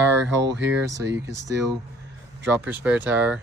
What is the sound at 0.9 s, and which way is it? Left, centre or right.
Speech, centre.